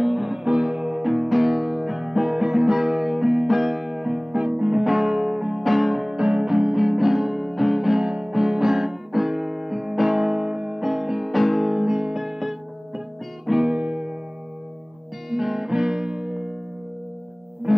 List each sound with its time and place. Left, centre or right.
0.0 s music: centre
0.4 s music: centre
4.7 s music: centre
6.1 s music: right; by 8.0 s centre
8.0 s music: centre
11.8 s music: centre
13.7 s music: right
15.2 s music: centre
17.7 s music: centre